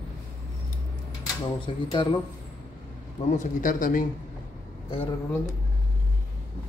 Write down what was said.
Vamos a quitarlo. Vamos a quitar también, agarra Rolando.